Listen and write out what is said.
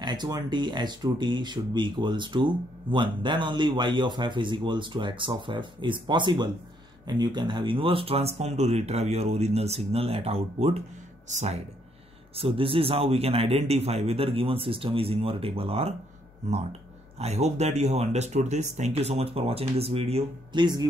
H1t, H2t should be equals to 1. Then only Y of f is equals to X of f is possible, and you can have inverse transform to retrieve your original signal at output side. So this is how we can identify whether given system is invertible or not. I hope that you have understood this. Thank you so much for watching this video. Please give